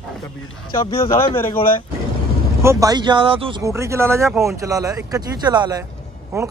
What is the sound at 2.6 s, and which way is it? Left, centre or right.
Speech, centre.